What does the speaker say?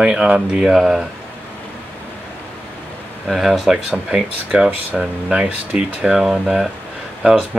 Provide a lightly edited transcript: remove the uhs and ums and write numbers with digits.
On the it has like some paint scuffs and nice detail on that. That was